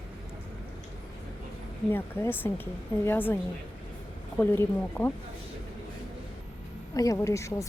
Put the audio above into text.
М'якесенькі, в'язані в кольорі моко. А я вирішила.